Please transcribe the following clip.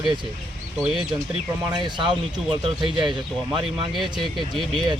છે, તો એ જંત્રી પ્રમાણે સાવ નીચું વળતર થઈ જાય છે. તો અમારી માંગ એ છે કે જે બે